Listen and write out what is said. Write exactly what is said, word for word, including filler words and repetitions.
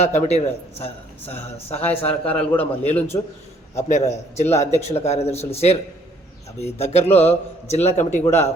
Committee స- సహ- సహాయ సహకారాలు కూడా మా లేలుంచు. అప్నే జిల్లా అధ్యక్షుల కార్యదర్శులు సేర్ అవి దగ్గరలో జిల్లా కమిటీ కూడా.